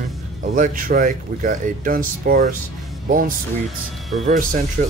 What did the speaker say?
Electrike, we got a Dunsparce, Bone Sweets, Reverse Sentret.